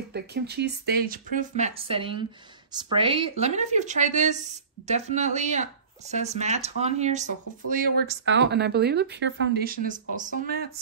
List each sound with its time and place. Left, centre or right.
0.1 s speech: right